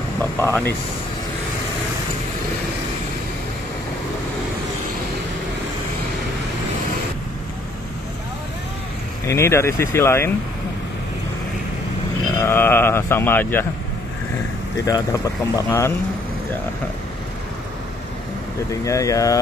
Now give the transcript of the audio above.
Bapak Anies. Ini dari sisi lain ya, sama aja, tidak ada perkembangan ya. Jadinya ya.